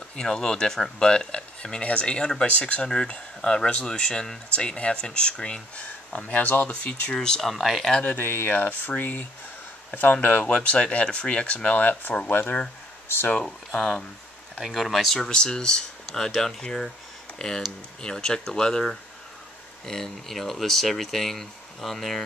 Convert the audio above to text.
You know, a little different, but I mean, it has 800 by 600 resolution. It's 8.5 inch screen. Has all the features. I added a free. I found a website that had a free XML app for weather, so I can go to my services down here and, you know, check the weather, and, you know, it lists everything on there.